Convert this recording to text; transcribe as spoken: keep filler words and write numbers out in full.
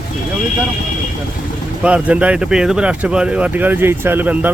ശരിയാവും. ഇപ്പൊ അർജന്റായിട്ട് ഇപ്പൊ ഏത് രാഷ്ട്രീയ പാർട്ടിക്കാർ ജയിച്ചാലും എന്താണ്?